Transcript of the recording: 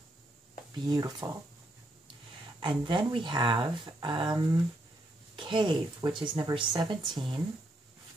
Beautiful. And then we have Cave, which is number 17.